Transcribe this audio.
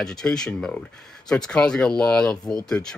Agitation mode. So it's causing a lot of voltage.